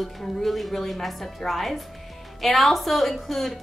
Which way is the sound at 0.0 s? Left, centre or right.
Centre.